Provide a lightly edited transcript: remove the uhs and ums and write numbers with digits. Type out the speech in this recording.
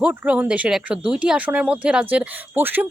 Vote গ্রহণ দেশের 102টি আসনের মধ্যে রাজ্যের পশ্চিম।